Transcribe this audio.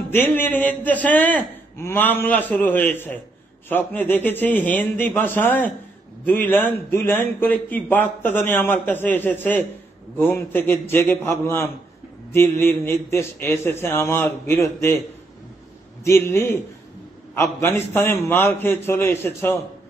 দিল্লির নির্দেশে মামলা শুরু হয়েছে। স্বপ্নে দেখেছি হিন্দি ভাষায় দুই লাইন দুই লাইন করে কি বার্তা জানি আমার কাছে এসেছে। ঘুম থেকে জেগে ভাবলাম দিল্লির নির্দেশ এসেছে আমার বিরুদ্ধে, দিল্লি আফগানিস্তানে মার খেয়ে চলে এসেছ।